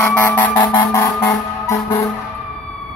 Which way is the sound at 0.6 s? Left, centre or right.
Left.